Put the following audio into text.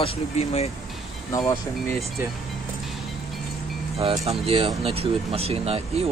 Ваш любимый на вашем месте, там, где ночует машина. И